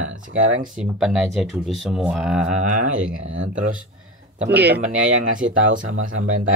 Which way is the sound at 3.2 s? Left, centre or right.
Right.